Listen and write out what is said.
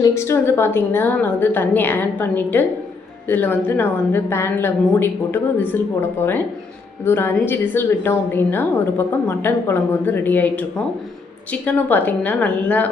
Next வந்து பார்த்திங்கன்னா நான் வந்து தண்ணி ஆட் பண்ணிவிட்டு இதில் வந்து நான் வந்து பேனில் மூடி போட்டு விசில் போட போகிறேன். இது ஒரு 5 விசில் விட்டோம் அப்படின்னா ஒரு பக்கம் மட்டன் குழம்பு வந்து ரெடி ஆகிட்ருக்கும். சிக்கனும் பார்த்திங்கன்னா நல்லா